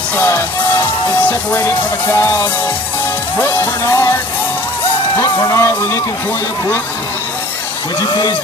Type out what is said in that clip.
Been separated from a child. Brooke Bernard. Brooke Bernard, we're looking for you. Brooke, would you please